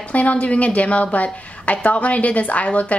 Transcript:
I plan on doing a demo, but I thought when I did this eye look that